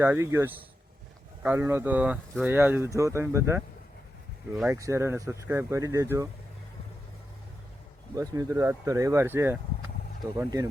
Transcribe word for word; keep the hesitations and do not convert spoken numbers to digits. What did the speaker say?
આવી ગયો છે કાલનો, તો જોયા જો તમે બધા લાઈક, શેર અને સબસ્ક્રાઈબ કરી દેજો. બસ મિત્રો, આજ તો રવિવાર છે તો કન્ટિન્યુ.